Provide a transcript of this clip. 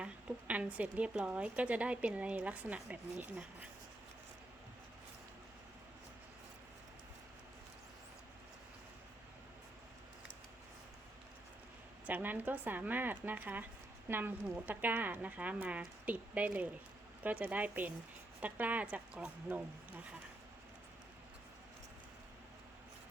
ทุกอันเสร็จเรียบร้อยก็จะได้เป็นในลักษณะแบบนี้นะคะ จากนั้นก็สามารถนะคะนำหูตะกร้านะคะมาติดได้เลย ก็จะได้เป็นตะกร้าจากกล่องนมนะคะ